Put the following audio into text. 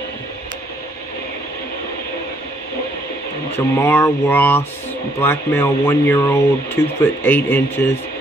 Jamar Ross, black male, 1 year old, 2 foot 8 inches.